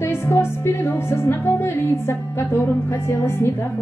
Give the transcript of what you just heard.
И сквозь пелену все знакомые лица, к которым хотелось не так.